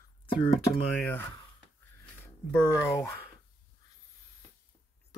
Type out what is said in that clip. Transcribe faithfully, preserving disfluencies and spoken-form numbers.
Through to my uh, Burrow.